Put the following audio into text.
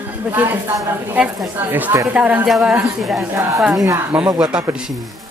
Begitu. Esther. Esther. Kita orang Jawa tidak ada apa. Ini Mama buat apa di sini?